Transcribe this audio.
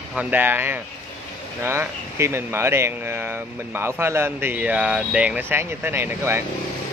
Honda ha. Đó, khi mình mở đèn, mình mở phá lên thì đèn nó sáng như thế này nè các bạn.